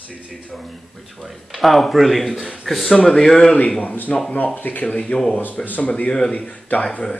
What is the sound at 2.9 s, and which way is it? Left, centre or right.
Speech, centre.